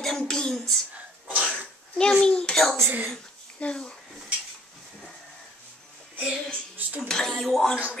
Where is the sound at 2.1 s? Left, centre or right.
Centre.